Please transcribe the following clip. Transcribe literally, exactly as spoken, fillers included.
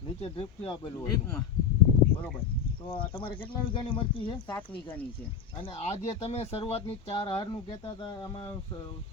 નીચે ડ્રીપથી આપેલું હતું. ડ્રીપમાં. બરોબર. તો આ તમારે કેટલા વીઘાની મરચી છે? સાત વીઘાની છે. અને આજે તમે શરૂઆતની ચાર હારનું કહેતા હતા, આમાં સ-